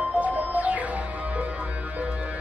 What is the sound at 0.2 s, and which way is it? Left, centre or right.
Music, right.